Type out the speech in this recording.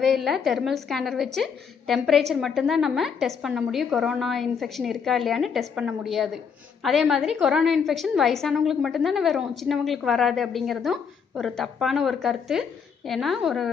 இல்லை. Thermal scanner வச்சு temperature மட்டும்தான் நம்ம டெஸ்ட் பண்ண முடியும். கொரோனா இன்ஃபெக்ஷன் இருக்கா இல்லையான்னு டெஸ்ட் பண்ண முடியாது. அதே மாதிரி கொரோனா இன்ஃபெக்ஷன் வயசானவங்களுக்கு மட்டும்தானே வரும், சின்னவங்களுக்கு வராது அப்படிங்கிறதும் ஒரு தப்பான ஒரு கருத்து. ஏன்னா ஒரு